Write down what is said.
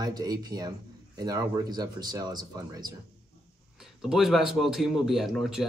5 to 8 p.m., and the artwork is up for sale as a fundraiser. The boys basketball team will be at North Jet.